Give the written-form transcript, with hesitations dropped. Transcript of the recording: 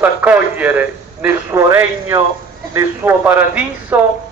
Accogliere nel suo regno, nel suo paradiso.